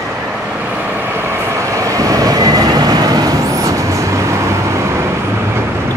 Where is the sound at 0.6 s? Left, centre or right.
Right.